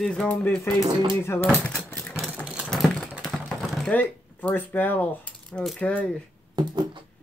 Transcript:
Zombie facing each other. Okay, first battle. Okay.